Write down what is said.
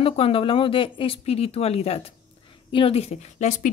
Cuando hablamos de espiritualidad. Y nos dice, la espiritualidad.